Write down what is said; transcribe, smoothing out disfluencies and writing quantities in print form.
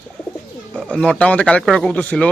নটটা আমাদের কালেক্ট করা কবুতর ছিল।